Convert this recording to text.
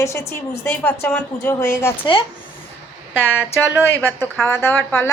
এসেছি, বুঝতেই পারছো আমার পুজো হয়ে গেছে। তা চলো এবার তো খাওয়া দাওয়ার পালা।